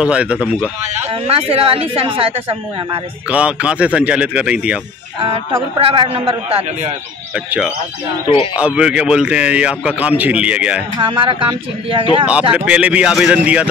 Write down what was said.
सहायता समूह का? माँ शेरावाली स्वयं सहायता समूह है हमारे। कहाँ से संचालित कर रही थी आप? Thakurpura ward number 39। अच्छा, तो अब क्या बोलते हैं, ये आपका काम छीन लिया गया है? हाँ, हमारा काम छीन लिया गया। तो आपने पहले भी आवेदन दिया था?